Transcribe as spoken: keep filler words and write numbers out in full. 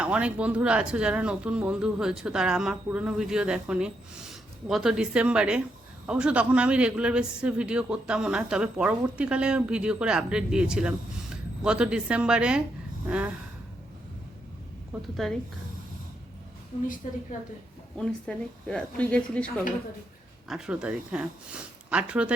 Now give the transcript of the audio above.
অনেক বন্ধুরা আছো যারা নতুন বন্ধু হয়েছো, তারা আমার পুরনো ভিডিও দেখোনি। গত ডিসেম্বরে অবশ্য তখন আমি রেগুলার বেসিসে ভিডিও করতামও না, তবে পরবর্তীকালে ভিডিও করে আপডেট দিয়েছিলাম। গত ডিসেম্বরে কত তারিখ? উনিশ তারিখ রাতে। উনিশ তারিখ। তুই গেছিলিস কবে? আঠেরো তারিখ। হ্যাঁ, আঠেরো তারিখ।